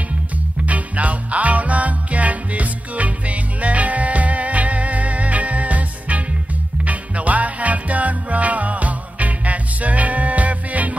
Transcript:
Now how long can this good thing last? Now I have done wrong and serving.